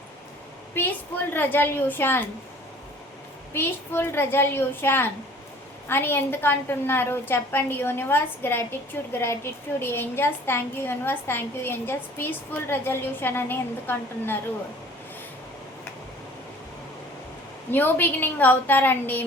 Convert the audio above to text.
Peaceful resolution, peaceful resolution అని ఎందుకు అంటున్నారు చెప్పండి universe. Gratitude, gratitude angels, thank you universe, thank you angels. Peaceful resolution అని ఎందుకు అంటున్నారు? న్యూ బిగినింగ్ అవుతారండి.